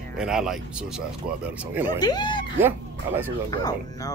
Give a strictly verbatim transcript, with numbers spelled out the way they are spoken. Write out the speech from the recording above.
And I like Suicide Squad better. So anyway. You did? Yeah, I like Suicide Squad better. Oh, no.